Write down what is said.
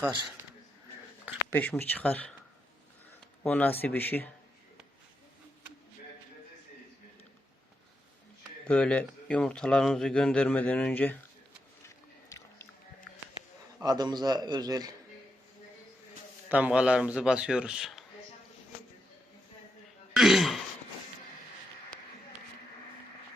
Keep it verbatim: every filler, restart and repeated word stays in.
Çıkar. kırk beş mi çıkar? O nasip işi. Böyle yumurtalarımızı göndermeden önce adımıza özel damgalarımızı basıyoruz.